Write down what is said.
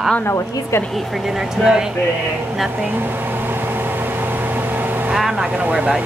I don't know what he's going to eat for dinner tonight. Nothing. Nothing. I'm not going to worry about it.